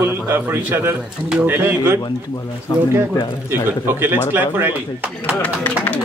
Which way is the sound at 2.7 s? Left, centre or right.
Left.